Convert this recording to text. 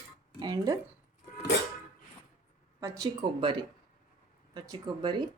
And పచ్చి కొబ్బరి.